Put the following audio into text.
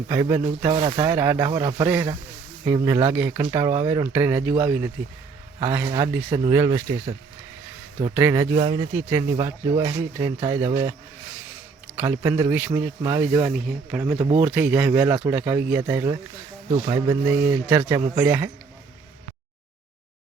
ભાઈબંધ ઉતાવળા થાય, આ ડાવરા ફરે હેરા, એમને લાગે કંટાળો આવે ને ટ્રેન હજુ આવી નથી. આ હે આદિસરનું રેલવે સ્ટેશન. તો ટ્રેન હજુ આવી નથી, ટ્રેનની વાટ જોવાય છે. ટ્રેન થાય હવે ખાલી 15-20 મિનિટમાં આવી જવાની છે, પણ અમે તો બોર થઈ જાય, વહેલા થોડાક આવી ગયા હતા એટલે. એવું ભાઈબંધને ચર્ચામાં પડ્યા છે.